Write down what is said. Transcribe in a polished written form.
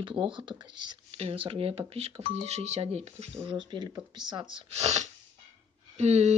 Неплохо, так 49 подписчиков, здесь 69, потому что уже успели подписаться.